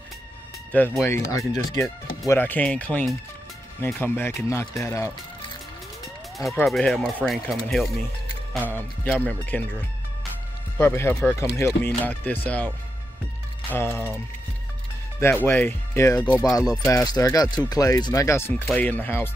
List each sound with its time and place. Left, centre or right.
0.7 s speech: centre
6.6 s speech: centre
10.8 s speech: centre